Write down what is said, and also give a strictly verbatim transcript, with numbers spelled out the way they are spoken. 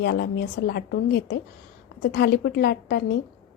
याला मी असं लाटून घेते. आता थालीपीठ लाटताना.